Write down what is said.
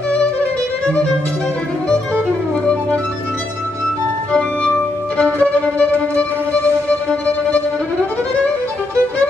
(no speech)